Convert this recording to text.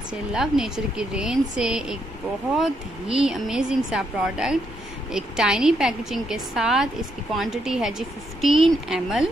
से love nature की range से एक बहुत ही अमेजिंग सा प्रोडक्ट, एक टाइनी पैकेजिंग के साथ। इसकी क्वांटिटी है जी 15 ml।